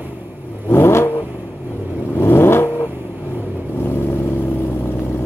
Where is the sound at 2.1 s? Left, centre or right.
Left.